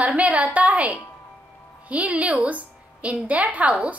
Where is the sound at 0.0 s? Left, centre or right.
Right.